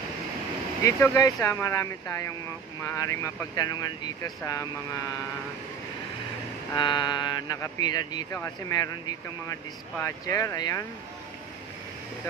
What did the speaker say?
Dito guys, marami tayong maaaring mapagtanungan dito sa mga nakapila dito kasi meron dito mga dispatcher. Ayan.